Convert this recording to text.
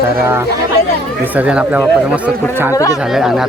तर विसर्जन आपल्या बाप्पाचं मस्त खूप छानपैकी झालं आहे आणि.